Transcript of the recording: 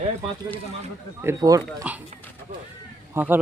এরপর ফাঁকা।